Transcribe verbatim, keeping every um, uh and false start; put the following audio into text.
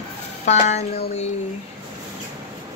Finally.